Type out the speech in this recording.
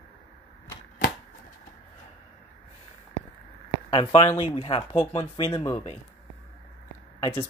And finally, we have Pokemon 3 in the movie. I just